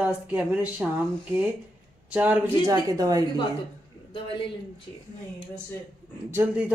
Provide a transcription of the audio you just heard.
किया मैंने शाम के 4 बजे जाके दवाई ली है। दवाई ले लेनी चाहिए। नहीं, वैसे जल्दी।